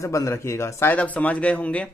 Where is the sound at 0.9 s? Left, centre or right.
Centre.